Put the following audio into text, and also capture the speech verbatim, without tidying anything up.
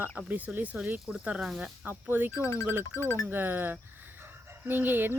அப்படி சொல்லி சொல்லி கொடுத்துட்றாங்க. அப்போதைக்கு உங்களுக்கு உங்கள் நீங்கள் என்ன.